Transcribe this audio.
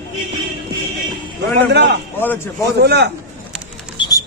15, बहुत अच्छे, बहुत 16।